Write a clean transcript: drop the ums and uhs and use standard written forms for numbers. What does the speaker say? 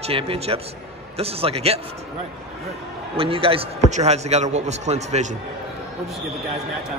Championships, this is like a gift. Right. When you guys put your heads together, what was Clint's vision? We'll just give the guys mat time.